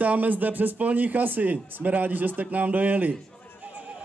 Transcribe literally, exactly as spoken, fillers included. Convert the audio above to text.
Vítáme zde přes polní chasy. Jsme rádi, že jste k nám dojeli.